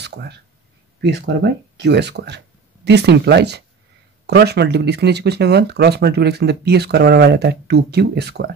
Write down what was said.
Square, P square by Q square. This implies cross multiple, इसके नीचे कुछ नहीं होगा, cross multiplication P square बराबर आ जाता है 2q square.